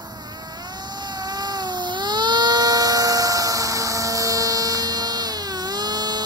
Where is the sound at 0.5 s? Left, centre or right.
Right.